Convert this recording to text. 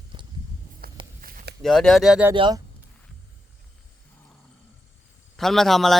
เดี๋ยว เดี๋ยว เดี๋ยว เดี๋ยว เดี๋ยว ท่านมาทำอะไร